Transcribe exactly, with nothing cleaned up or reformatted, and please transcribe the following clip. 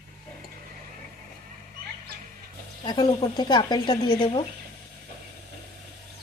এখন উপর থেকে আপেলটা দিয়ে দেব।